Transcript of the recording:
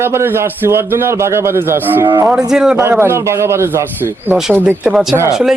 বাঘাবাড়ি jersey, original বাঘাবাড়ি jersey. Original বাঘাবাড়ি। বাঘাবাড়ি jersey. দর্শক দেখতে পাচ্ছেন। আসলে।